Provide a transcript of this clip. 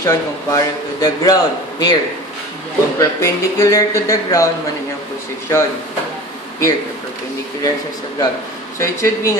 Kung parallel to the ground, here. Kung perpendicular to the ground, man ang position. Here, perpendicular siya sa ground. So it should be.